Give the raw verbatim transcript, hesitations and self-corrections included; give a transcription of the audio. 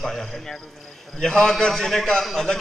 पाया है। यहाँ आकर जीने का अलग।